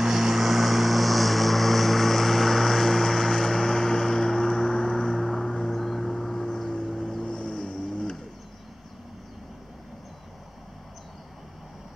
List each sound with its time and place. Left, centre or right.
0.0 s vehicle: centre
7.2 s vehicle: left